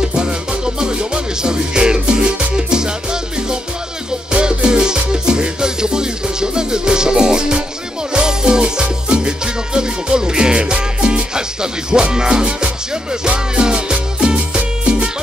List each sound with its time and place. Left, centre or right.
0.1 s music: right